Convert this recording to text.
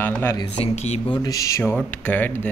All are using keyboard shortcut.